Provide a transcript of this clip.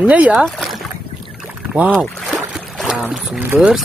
Ya. Wow, langsung bersih.